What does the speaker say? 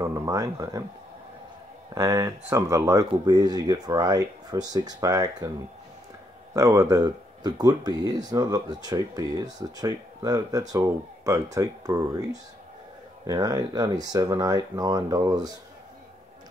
On the mainland. And some of the local beers you get for 8 for a six pack, and they were the good beers, not the cheap beers. The cheap, that's all boutique breweries. You know, only $7, $8, $9.